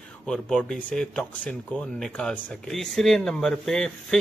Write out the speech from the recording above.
और बॉडी से टॉक्सिन को निकाल सके। तीसरे नंबर पे।